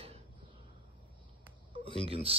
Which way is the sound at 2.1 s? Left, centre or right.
Right.